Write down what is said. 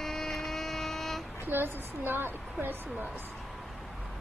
Because it's not Christmas.